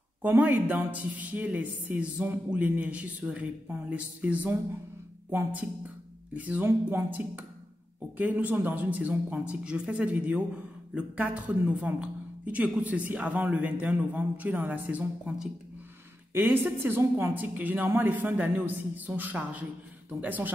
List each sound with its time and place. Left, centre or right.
0.2 s speech: right
6.3 s speech: right
6.6 s a woman's voice: right
16.3 s a woman's voice: right